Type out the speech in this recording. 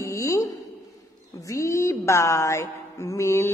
We buy milk.